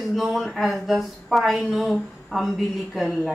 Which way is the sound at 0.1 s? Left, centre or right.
Centre.